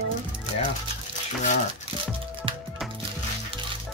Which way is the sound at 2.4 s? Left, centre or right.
Centre.